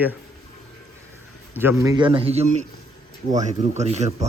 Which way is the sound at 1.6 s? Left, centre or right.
Centre.